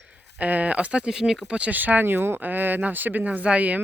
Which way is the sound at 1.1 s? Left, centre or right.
Centre.